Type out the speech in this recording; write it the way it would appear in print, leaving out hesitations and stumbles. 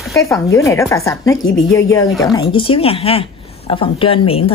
Cái phần dưới này rất là sạch, nó chỉ bị dơ dơ chỗ này chút xíu nha ha. Ở phần trên miệng thôi.